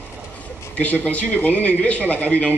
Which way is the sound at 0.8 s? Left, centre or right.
Left.